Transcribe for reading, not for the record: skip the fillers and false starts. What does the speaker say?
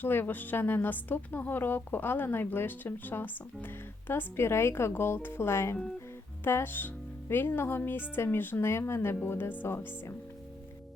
Можливо, ще не наступного року, але найближчим часом. Та спірейка Gold Flame. Теж вільного місця між ними не буде зовсім.